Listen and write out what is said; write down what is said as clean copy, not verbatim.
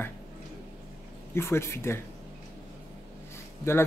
Il faut être fidèle. Dans la